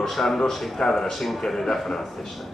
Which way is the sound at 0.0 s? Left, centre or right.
Centre.